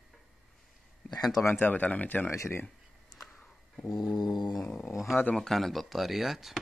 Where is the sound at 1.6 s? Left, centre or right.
Left.